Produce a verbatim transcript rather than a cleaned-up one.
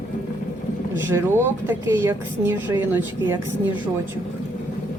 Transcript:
Жирок такий, як сніжиночки, як сніжочок.